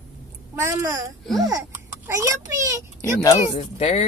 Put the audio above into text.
Mama, look. Your nose is dirty.